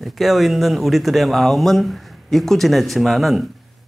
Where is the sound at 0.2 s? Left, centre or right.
Centre.